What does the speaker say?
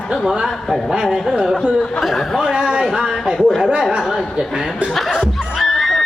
น้องหมอว่า ไปไปไป เออคือ ไปพ่อได้ไปพูดอะไรวะ อย่าถาม